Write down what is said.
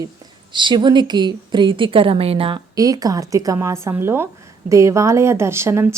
శివునికి ప్రీతికరమైన ఈ కార్తీక మాసంలో దేవాలయ దర్శనం.